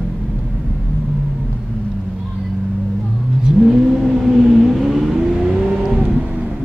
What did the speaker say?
(no speech)